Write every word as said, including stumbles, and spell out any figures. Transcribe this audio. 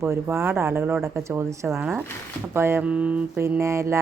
ഒരുപാട് ആളുകളോടൊക്കെ ചോദിച്ചതാണ്. അപ്പം പിന്നെ എല്ലാ.